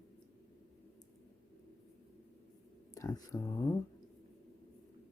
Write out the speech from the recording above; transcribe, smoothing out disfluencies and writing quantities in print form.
다섯.